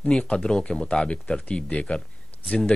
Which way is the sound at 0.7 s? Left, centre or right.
Centre.